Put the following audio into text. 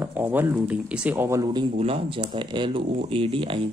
Overloading, इसे overloading बोला जाता है, LOADING।